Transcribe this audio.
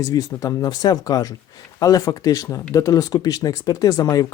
Звісно, там на все вкажуть. Але фактично дактилоскопічна експертиза має